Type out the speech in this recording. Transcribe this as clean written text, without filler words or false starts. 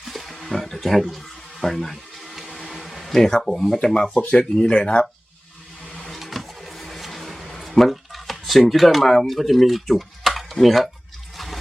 เดี๋ยวจะให้ดูภายใน นี่ครับผมมันจะมาครบเซตอย่างนี้เลยนะครับ มันสิ่งที่ได้มามันก็จะมีจุกนี่ครับ